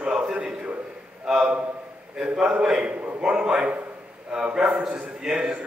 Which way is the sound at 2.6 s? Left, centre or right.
Right.